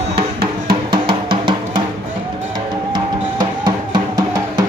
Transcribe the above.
(no speech)